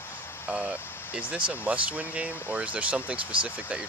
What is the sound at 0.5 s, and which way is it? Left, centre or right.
Speech, centre.